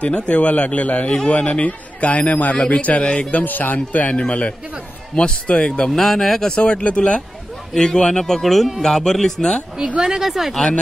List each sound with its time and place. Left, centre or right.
0.0 s a man's voice: left
2.5 s a man's voice: centre
5.9 s speech: centre
6.5 s a man's voice: left
7.7 s speech: centre
9.9 s a woman's voice: centre